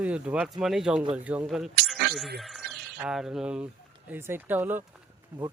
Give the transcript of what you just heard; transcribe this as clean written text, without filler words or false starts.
ডুয়ার্স মানেই জঙ্গল, জঙ্গল এরিয়া। আর এই সাইডটা হলো।